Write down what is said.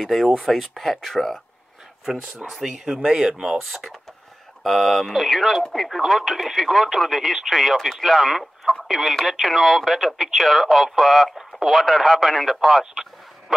They all face Petra. For instance, the Umayyad Mosque. You know, if you go through the history of Islam, you will get to know better picture of what had happened in the past.